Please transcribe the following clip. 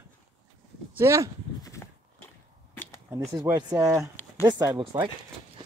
So yeah. And this is what this side looks like.